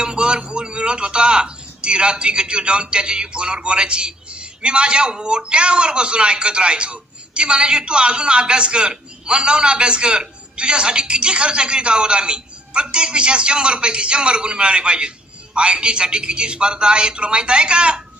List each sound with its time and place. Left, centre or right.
0.0 s speech: right